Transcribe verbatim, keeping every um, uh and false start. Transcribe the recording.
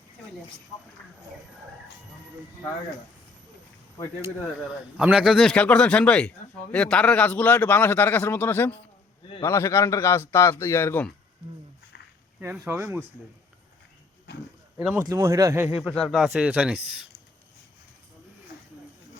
আপনি একটা জিনিস খেয়াল করছেন সেন ভাই, এই যে তারের গাছগুলো এটা বাংলাদেশে তারের গাছের মতন আছে, বাংলাদেশে কারেন্টের গাছ তার ইয়া এরকম। এখানে সবই মুসলিম। এটা মুসলিম, এটা হে হে পেশারটা আছে চাইনিজ।